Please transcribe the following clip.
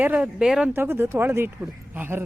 ಬೇರನ್ನು ತೆಗೆದು ತೊಳೆದು ಇಟ್ಬಿಡು.